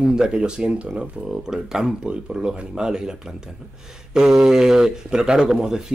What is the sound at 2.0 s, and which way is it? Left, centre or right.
Speech, right.